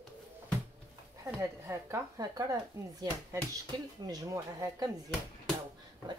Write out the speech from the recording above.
بحال هاد هكا هكا راه مزيان، هاد الشكل مجموعة هكا مزيان. ها هو.